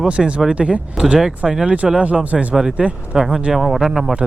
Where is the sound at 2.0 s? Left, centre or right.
Right.